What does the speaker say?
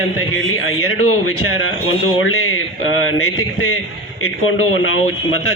ಅಂತ ಹೇಳಿ ಆ ಎರಡು ವಿಚಾರ, ಒಂದು ಒಳ್ಳೆ ನೈತಿಕತೆ ಇಟ್ಕೊಂಡು ನಾವು ಮತ.